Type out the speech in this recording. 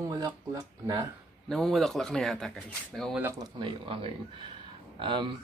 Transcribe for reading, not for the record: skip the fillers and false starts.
Namumulaklak na. Namumulaklak na yata, guys. Namumulaklak na yung aking